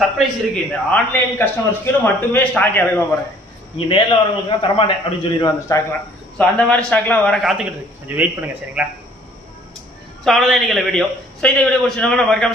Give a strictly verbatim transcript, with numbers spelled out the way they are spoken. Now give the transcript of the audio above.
Surprise இருக்குது. இந்த online கஸ்டமர்ஸ்க்குன்னு மட்டுமே ஸ்டாக் இறங்க போகிறேன். நீங்கள் நேரில் வரவங்களுக்குலாம் தரமாட்டேன் அப்படின்னு சொல்லிடுவேன் அந்த ஸ்டாக்லாம். ஸோ அந்த மாதிரி ஸ்டாக்லாம் வர காத்துக்கிட்டு இருக்கு, கொஞ்சம் வெயிட் பண்ணுங்கள், சரிங்களா? ஸோ அவ்வளோதான் இன்றைக்கி வீடியோ. ஸோ இந்த வீடியோ பிடிச்சிருந்தா மறக்காம.